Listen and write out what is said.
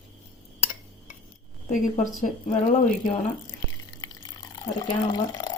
ഇതിലേക്ക് കുറച്ച് വെള്ളം ഒഴിക്കുവാണ് അരയ്ക്കാനുള്ള.